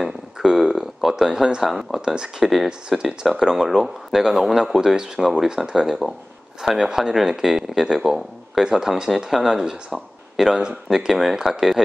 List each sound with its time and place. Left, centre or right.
0.4 s speech: centre
1.7 s speech: centre
2.0 s speech: centre
2.4 s speech: centre